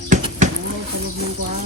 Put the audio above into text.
Oo, sa loob ng kwarto.